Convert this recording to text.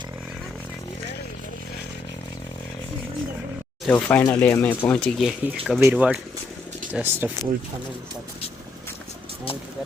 તો ફાઇનલી અમે પહોંચી ગયા છીએ કબીરવડ, just full family સાથે.